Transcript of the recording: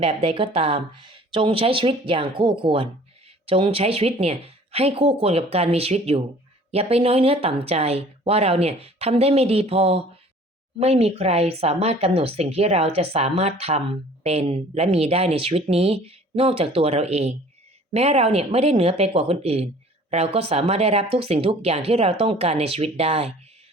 แบบใดก็ตาม จงใช้ชีวิตอย่างคู่ควร จงใช้ชีวิตเนี่ยให้คู่ควรกับการมีชีวิตอยู่ อย่าไปน้อยเนื้อต่ำใจว่าเราเนี่ยทำได้ไม่ดีพอ ไม่มีใครสามารถกำหนดสิ่งที่เราจะสามารถทำเป็นและมีได้ในชีวิตนี้ นอกจากตัวเราเอง แม้เราเนี่ยไม่ได้เหนือไปกว่าคนอื่น เราก็สามารถได้รับทุกสิ่งทุกอย่างที่เราต้องการในชีวิตได้